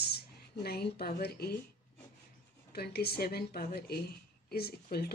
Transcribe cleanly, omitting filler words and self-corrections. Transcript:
9 power a, 27 power a is equal to।